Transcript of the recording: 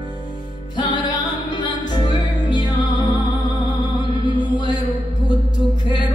바람만 불면 외롭고 또 괴롭.